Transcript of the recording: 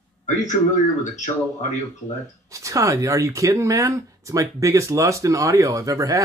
Are you familiar with the Cello Audio Palette? Todd, are you kidding, man? It's my biggest lust in audio I've ever had.